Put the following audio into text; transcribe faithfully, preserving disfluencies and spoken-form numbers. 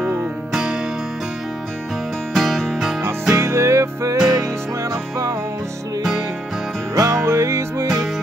I see their face when I fall asleep. They're always with